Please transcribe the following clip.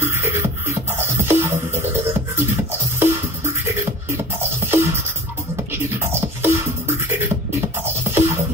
(no speech)